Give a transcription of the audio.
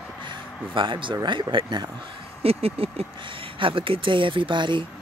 Vibes are right right now. Have a good day, everybody.